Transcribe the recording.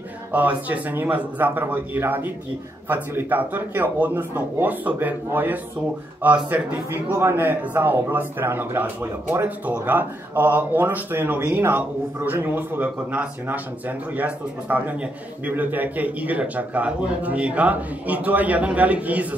Će sa njima zapravo i raditi facilitatorke, odnosno osobe koje su sertifikovane za oblast ranog razvoja. Pored toga, ono što je novina u pružanju usluga kod nas i u našem centru jeste uspostavljanje biblioteke igračaka i knjiga i to je jedan veliki izazov.